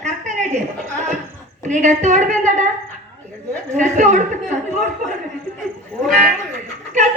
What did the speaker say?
కరెక్టేనేటి? నీ గత్తి ఓడిపోయిందట. గత్తి ఓడిపోయింది. కత్తి.